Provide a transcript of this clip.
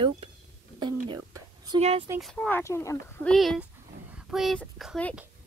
Nope and nope. So guys, thanks for watching, and please, please click